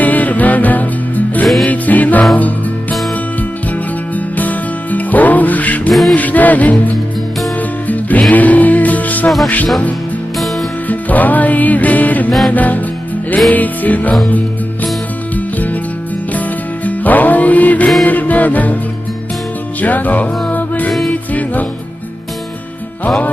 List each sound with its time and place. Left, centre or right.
0.0 s music: left
4.4 s music: left
5.9 s music: centre
6.1 s music: left
10.8 s music: left
16.8 s music: left
19.8 s music: left